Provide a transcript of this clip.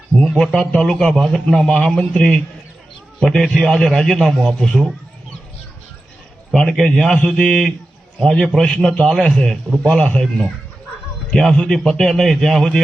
હું બોટાદ તાલુકા ભાજપના મહામંત્રી પદેથી આજે રાજીનામું આપું છું, કારણ કે જ્યાં સુધી આજે પ્રશ્ન ચાલે છે રૂપાલા સાહેબનો, ત્યાં સુધી પતે નહીં, ત્યાં સુધી.